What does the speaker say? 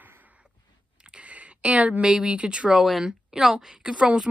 And maybe you could throw in, you could throw in some